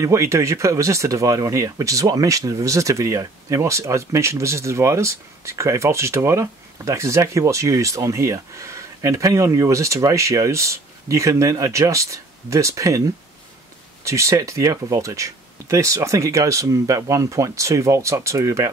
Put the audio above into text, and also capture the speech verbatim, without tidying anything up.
What you do is you put a resistor divider on here, which is what I mentioned in the resistor video. I mentioned resistor dividers to create a voltage divider. That's exactly what's used on here. And depending on your resistor ratios, you can then adjust this pin to set the output voltage. This, I think it goes from about one point two volts up to about